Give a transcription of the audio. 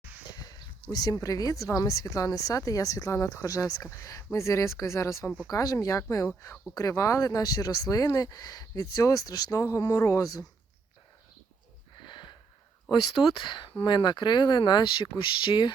Усім привіт! З вами Світлана Сад і я Світлана Тхоржевська. Ми з Ірискою зараз вам покажемо, як ми укривали наші рослини від цього страшного морозу. Ось тут ми накрили наші кущі.